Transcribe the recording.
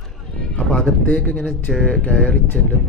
അപ്പോൾ അകത്തേക്ക് ഇങ്ങനെ കയറി ചെല്ലുന്ന.